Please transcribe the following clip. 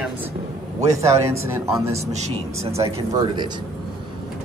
Without incident on this machine since I converted it.